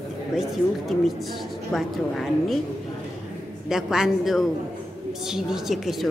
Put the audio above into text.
Questi ultimi 4 anni, da quando si dice che sono